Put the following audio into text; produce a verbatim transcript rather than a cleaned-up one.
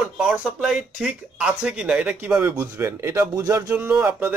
Power supply ঠিক আছে কিনা এটা কিভাবে বুঝবেন? এটা বোঝার জন্য আপনাদের